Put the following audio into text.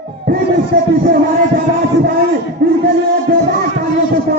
ठीक उसके पीछे हमारे जाबाज सिपाही, इनके लिए जोरदार तालियों से।